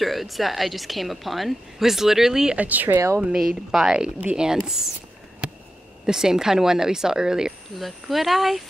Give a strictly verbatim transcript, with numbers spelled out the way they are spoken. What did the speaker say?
Roads that I just came upon was literally a trail made by the ants. The same kind of one that we saw earlier. Look what I